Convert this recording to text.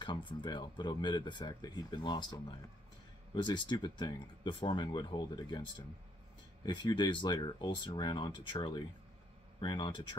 Come from Vail, but omitted the fact that he'd been lost all night. It was a stupid thing. The foreman would hold it against him. A few days later, Olson ran on to Charlie.